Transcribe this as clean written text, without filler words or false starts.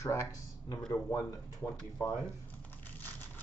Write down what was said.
Tracks number to 125.